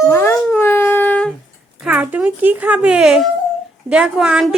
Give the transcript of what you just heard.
মামা খাও, তুমি কি খাবে? দেখো আন্টি।